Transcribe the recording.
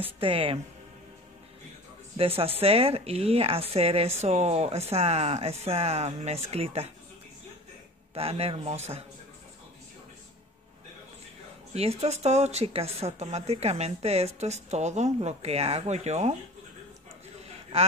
Deshacer y hacer eso, esa mezclita tan hermosa. Y esto es todo, chicas. Automáticamente esto es todo lo que hago yo.